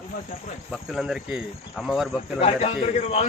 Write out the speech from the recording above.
భక్తులందరికీ, అమ్మవారి భక్తులందరికీ.